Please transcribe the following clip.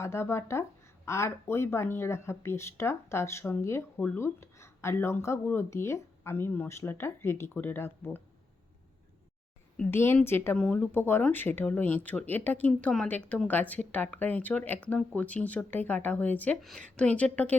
আদা বাটা আর ওই বানিয়ে রাখা পেস্টটা, তার সঙ্গে হলুদ আর লঙ্কা গুঁড়ো দিয়ে আমি মশলাটা রেডি করে রাখবো। দেন যেটা মূল উপকরণ সেটা হলো এঁচোড়। এটা কিন্তু আমাদের একদম গাছের টাটকা এঁচোড়, একদম কচি এঁচোড়টাই কাটা হয়েছে। তো এঁচোড়টাকে